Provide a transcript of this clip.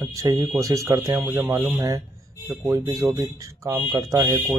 अच्छे ही कोशिश करते हैं। मुझे मालूम है कि कोई भी जो भी काम करता है, कोई।